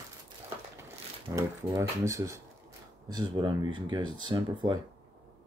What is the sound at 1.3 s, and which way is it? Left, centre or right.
Speech, centre.